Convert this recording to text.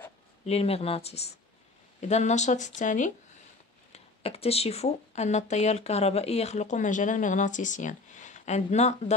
للمغناطيس. إذا النشاط الثاني، أكتشف أن التيار الكهربائي يخلق مجالا مغناطيسيا. عندنا.